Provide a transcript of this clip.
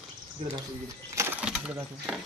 इकडे दाखव, इकडे इकडे दाखव.